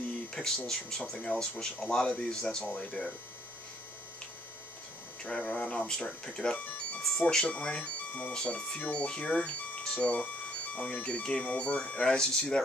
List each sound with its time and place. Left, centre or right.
0.3 s a sound: centre
0.7 s speech: centre
5.2 s speech: centre